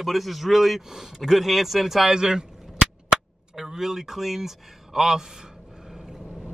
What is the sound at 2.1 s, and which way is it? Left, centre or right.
Cap gun, centre.